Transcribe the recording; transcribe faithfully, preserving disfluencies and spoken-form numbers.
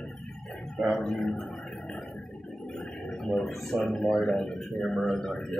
Fountain. No sunlight on the camera, not yet.